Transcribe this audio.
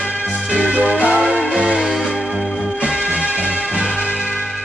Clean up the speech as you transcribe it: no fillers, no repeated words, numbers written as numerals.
Single.